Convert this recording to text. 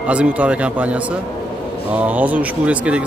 Azimut aviakompaniyasi. Hozir ushbu reysga.